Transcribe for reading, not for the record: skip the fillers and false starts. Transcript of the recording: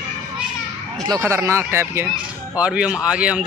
मतलब खतरनाक टाइप के। और भी हम आगे हम।